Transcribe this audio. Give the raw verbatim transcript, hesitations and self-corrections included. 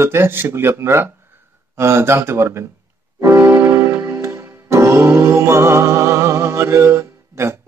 সেগুলি আপনারা জানতে পারবেন। তোমার।